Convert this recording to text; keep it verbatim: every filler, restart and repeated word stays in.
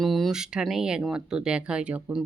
অনুষ্ঠানেই একমাত্র দেখা হয় যখন।